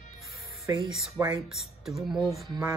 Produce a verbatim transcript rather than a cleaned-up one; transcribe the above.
Face wipes to remove my